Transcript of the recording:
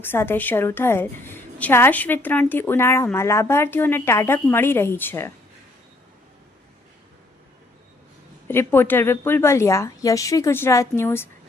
સાથે શરૂ થયેલ છાશ વિતરણથી ઉનાળામાં લાભાર્થીઓને ટાઢક મળી રહી છે. રિપોર્ટર વિપુલ બલિયા, યશવી ગુજરાત ન્યૂઝ.